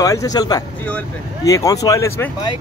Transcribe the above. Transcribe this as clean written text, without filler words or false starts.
Oil से चलता है? जी, ऑयल पे। ये कौन सा ऑयल है इसमें? बाइक।